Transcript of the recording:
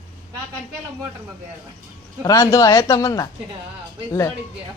કાકાને પેલા મોટરમાં બેહવા. રાંધવા હે તમને. હા, પછી લે. છોડી દે.